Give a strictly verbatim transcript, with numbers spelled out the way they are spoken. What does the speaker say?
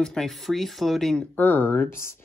My free-floating herbs.